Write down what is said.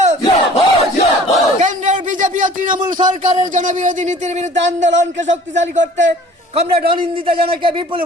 কেন্দ্রের বিজেপি ও তৃণমূল সরকারের জনবিরোধী নীতির বিরুদ্ধে আন্দোলনকে শক্তিশালী করতে কমরেড অনিন্দিতা জানাকে বিপুল।